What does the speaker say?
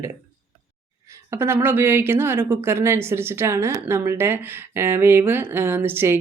അപ്പോൾ നമ്മൾ ഉപയോഗിക്കുന്ന ഓരോ കുക്കറിനനുസരിച്ചിട്ടാണ് നമ്മളുടെ വേവ് നിശ്ചയിക്കുന്നത്.